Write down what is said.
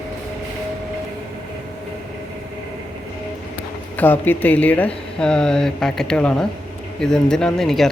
കാപ്പി തേയിലയുടെ പാക്കറ്റുകളാണ്. ഇതെന്തിനാണെന്ന്.